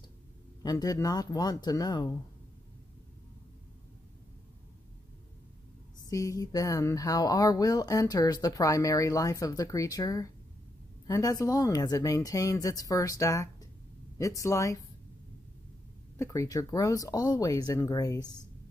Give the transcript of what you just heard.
and did not want to know. See, then, how our will enters the primary life of the creature, and as long as it maintains its first act, its life, the creature grows always in grace.